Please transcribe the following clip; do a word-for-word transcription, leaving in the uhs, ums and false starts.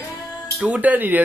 တိုးတက်နေတဲ့။